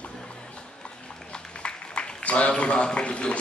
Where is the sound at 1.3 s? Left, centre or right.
Left.